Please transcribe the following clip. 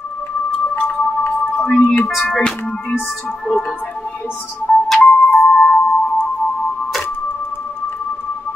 Probably need to bring these two folders at least.